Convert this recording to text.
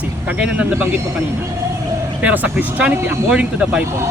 Kagaya na nabanggit ko kanina. Pero sa Christianity, according to the Bible,